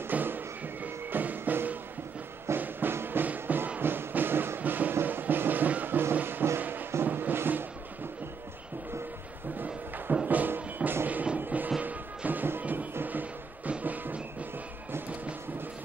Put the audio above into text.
(no speech)